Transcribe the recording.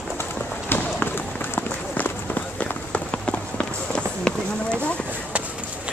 Same thing on the way back.